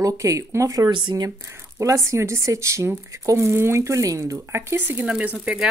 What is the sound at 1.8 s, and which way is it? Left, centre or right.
Speech, right.